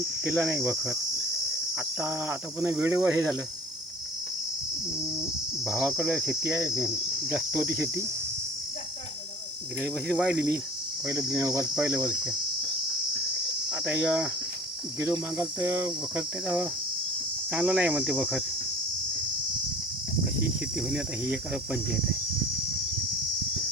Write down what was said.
केला नाही वखर. आता आता पुन्हा वेळेवर हे झालं. भावाकडं शेती आहे, जास्त होती शेती. गेल्या वर्षी वाहिली मी पहिलं वर्ष. आता या गेलो मागाल तर वखर त्याचा चांगलं नाही म्हणते वखर. कशी शेती होणे आता ही एक पंचायत आहे.